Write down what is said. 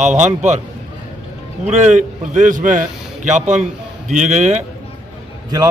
आह्वान पर पूरे प्रदेश में ज्ञापन दिए गए हैं। जिला।